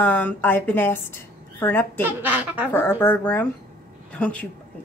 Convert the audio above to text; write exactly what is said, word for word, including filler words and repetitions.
Um, I've been asked for an update for our bird room. Don't you?